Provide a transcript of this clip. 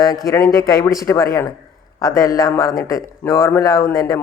കിരണിന്റെ കൈ പിടിച്ചിട്ട് പറയാണ്, അതെല്ലാം മറന്നിട്ട് നോർമലാവുന്ന എന്റെ.